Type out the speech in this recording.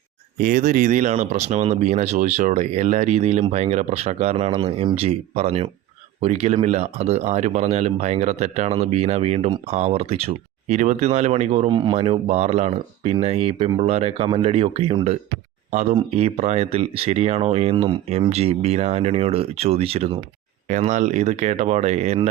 ഏത് രീതിയിലാണ് പ്രശ്നമെന്ന് ബീന ചോദിച്ചതോടെ എല്ലാ രീതിയിലും ഭയങ്കര പ്രശ്നക്കാരനാണെന്ന് MG പറഞ്ഞു. ഒരിക്കലുമില്ല, അത് ആര് പറഞ്ഞാലും ഭയങ്കര തെറ്റാണെന്ന് ബീന വീണ്ടും ആവർത്തിച്ചു. 24 മണിക്കൂറും മനു ബാറിലാണ്. പിന്നെ ഈ പെമ്പിള്ളാരെ കമന്റടിയൊക്കെയുണ്ട്. അതും ഈ പ്രായത്തിൽ ശരിയാണോ എന്നും MG Beena ആന്റണിയോട് ചോദിച്ചിരുന്നു. എന്നാൽ ഇത് കേട്ടപാടെ എന്റെ